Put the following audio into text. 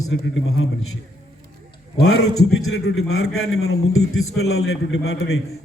మహామనిషి. వారు చూపించినటువంటి మార్గాన్ని మనం ముందుకు తీసుకెళ్లాలనేటువంటి మాటని.